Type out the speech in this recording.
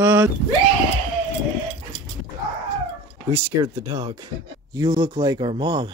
We scared the dog. You look like our mom.